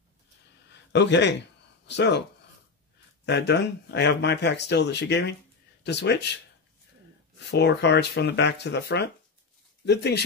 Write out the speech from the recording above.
Okay, so that done. I have my pack still that she gave me to switch. 4 cards from the back to the front. Good thing she